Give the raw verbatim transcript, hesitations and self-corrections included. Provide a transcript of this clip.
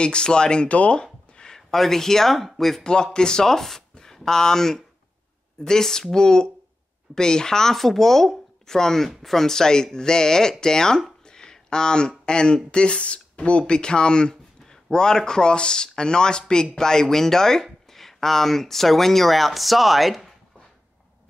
Big sliding door. Over here, we've blocked this off. Um, this will be half a wall from, from say there down, um, and this will become right across a nice big bay window. Um, so when you're outside,